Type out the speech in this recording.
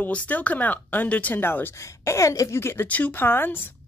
It will still come out under $10. And if you get the 2 ponds,